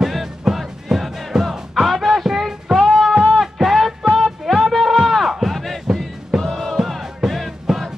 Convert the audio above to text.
安倍晋三は原発やめろ。